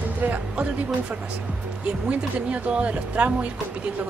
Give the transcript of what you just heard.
Te entrega otro tipo de información. Y es muy entretenido todo de los tramos, ir compitiendo.